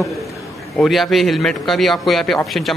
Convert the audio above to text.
और यहाँ पे हेलमेट का भी आपको यहाँ पे ऑप्शन।